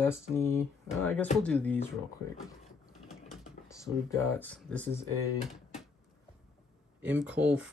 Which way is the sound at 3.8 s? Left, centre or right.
Centre.